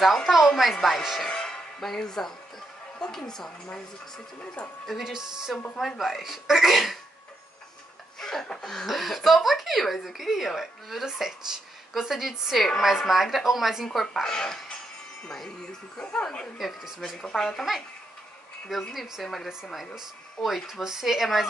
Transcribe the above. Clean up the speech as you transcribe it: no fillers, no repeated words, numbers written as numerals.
Alta ou mais baixa? Mais alta. Um pouquinho só, mas eu consigo ser mais alta. Eu queria ser um pouco mais baixa. Só um pouquinho, mas eu queria, ué. Número 7. Gostaria de ser mais magra ou mais encorpada? Mais encorpada. Eu queria ser mais encorpada também. Deus livre, se eu emagrecer mais, eu sou. 8. Você é mais